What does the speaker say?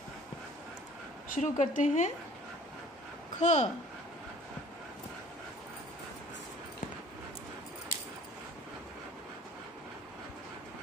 शुरू करते हैं। ख।